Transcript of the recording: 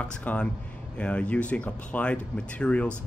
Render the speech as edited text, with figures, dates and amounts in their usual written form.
Foxconn using Applied Materials.